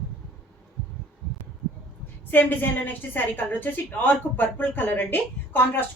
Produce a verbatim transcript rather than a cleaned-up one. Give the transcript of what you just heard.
Same design లో next sari colour వచ్చేసి dark purple colour అండి. కాంట్రాస్ట్.